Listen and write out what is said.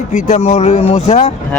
পিতা মৌলভী মুসা।